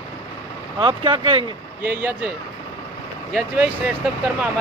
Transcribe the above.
आप क्या कहेंगे? ये यज्ञ श्रेष्ठतम कर्म।